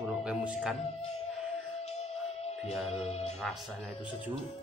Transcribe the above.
Musikan biar rasanya itu sejuk.